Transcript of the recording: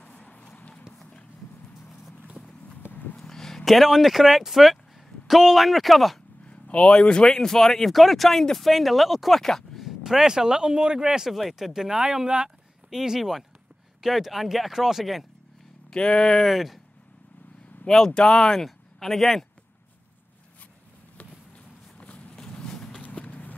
Get it on the correct foot. Goal and recover. Oh, he was waiting for it. You've got to try and defend a little quicker. Press a little more aggressively to deny him that easy one. Good, and get across again. Good. Well done. And again.